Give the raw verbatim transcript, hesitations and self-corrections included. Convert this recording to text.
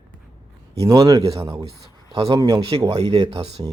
인원을 계산하고 있어. 다섯 명씩 y 대해 탔으니까.